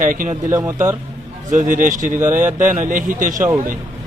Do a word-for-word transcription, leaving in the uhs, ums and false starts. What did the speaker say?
একিনত দিলে মতর যদি রেজিস্ট্রি করে দেন, নইলে হিতে সহ উড়ে।